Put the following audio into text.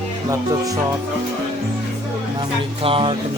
Laptop shop, memory card.